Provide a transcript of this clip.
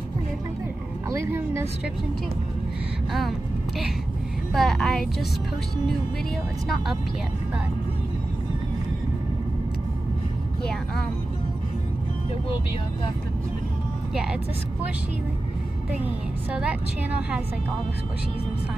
Oh, there's my brother. I'll leave him in the description too. But I just posted a new video. It's not up yet, but yeah, It will be up after this video. Yeah, it's a squishy thingy. So that channel has like all the squishies and slime.